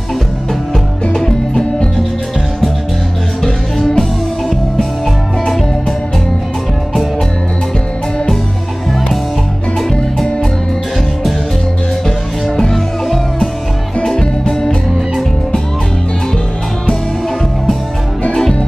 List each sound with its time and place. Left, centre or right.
1.1 s music: centre
3.4 s music: centre
12.4 s music: centre
14.5 s music: left